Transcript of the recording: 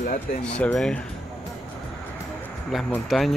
Se ve las montañas.